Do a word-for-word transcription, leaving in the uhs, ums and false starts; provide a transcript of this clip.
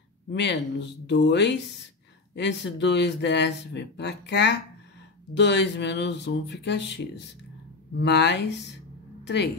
Menos dois, esse dois desce, vem pra cá, dois menos um fica x, mais três.